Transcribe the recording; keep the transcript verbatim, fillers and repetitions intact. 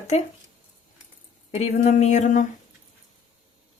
Рівномірно.